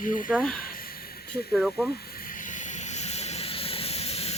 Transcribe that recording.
ভিউটা ঠিক এরকম।